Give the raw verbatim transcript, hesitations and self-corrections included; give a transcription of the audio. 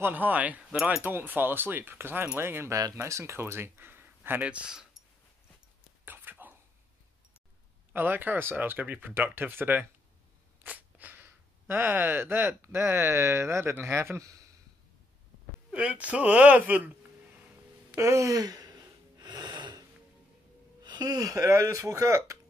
On high that I don't fall asleep, because I am laying in bed nice and cozy, and it's comfortable. I like how I said I was gonna be productive today. That, that, that, that didn't happen. It's eleven. And I just woke up.